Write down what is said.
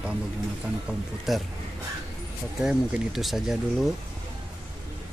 Menggunakan komputer. Oke, mungkin itu saja dulu.